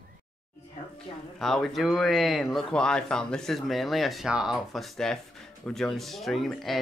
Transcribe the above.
How we doing? Look what I found. This is mainly a shout out for Steph, who joined Stream.